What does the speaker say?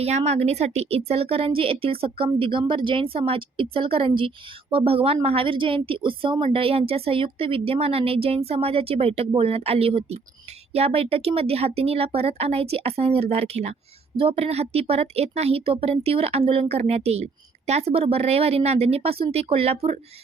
या मागणीसाठी इचलकरंजी येथील सक्कम दिगंबर जैन समाज इचलकरंजी व भगवान महावीर जयंती उत्सव मंडळ यांच्या संयुक्त विद्यमानाने जैन समाजाची बैठक बोलावण्यात आली होती. या बैठकीमध्ये हत्तीणीला परत आणायचे असा निर्धार केला. जोपर्यंत हत्ती परत येत नाही तोपर्यंत तीव्र आंदोलन करण्यात येईल. त्याचबरोबर रविवारी नांदणीपासून ते कोल्हापूर.